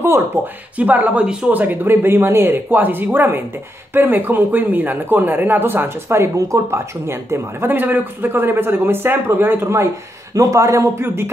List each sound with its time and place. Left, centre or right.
0.7 s speech: right
10.3 s speech: right